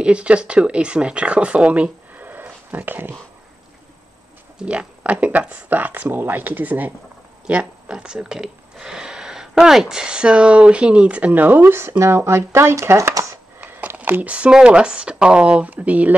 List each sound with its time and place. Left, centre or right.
0.0 s speech: centre
4.6 s speech: centre
7.4 s speech: centre
12.0 s speech: right
13.1 s speech: right
13.6 s speech: right